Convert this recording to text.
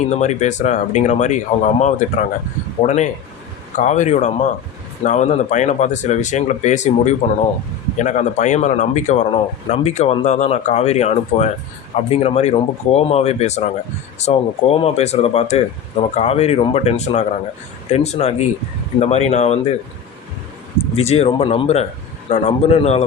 இந்த மாதிரி பேசுகிற அப்படிங்கிற மாதிரி அவங்க அம்மாவை திட்டுறாங்க. உடனே காவேரியோட அம்மா, நான் வந்து அந்த பையனை பார்த்து சில விஷயங்களை பேசி முடிவு பண்ணணும், எனக்கு அந்த பையன் மேலே நம்பிக்கை வரணும், நம்பிக்கை வந்தால் தான் நான் காவேரி அனுப்புவேன் அப்படிங்கிற மாதிரி ரொம்ப கோவமாகவே பேசுகிறாங்க. ஸோ அவங்க கோவமாக பேசுகிறத பார்த்து நம்ம காவேரி ரொம்ப டென்ஷன் ஆகுறாங்க. டென்ஷன் ஆகி இந்த மாதிரி நான் வந்து விஜயை ரொம்ப நம்புகிறேன், நான் நம்புனதுனால.